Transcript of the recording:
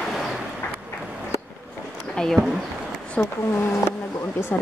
Ayun. So, kung nag-uumpisa